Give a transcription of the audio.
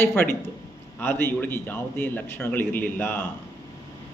Typhoid ಇತ್ತು, ಆದರೆ ಇವಳಿಗೆ ಯಾವುದೇ ಲಕ್ಷಣಗಳು ಇರಲಿಲ್ಲ.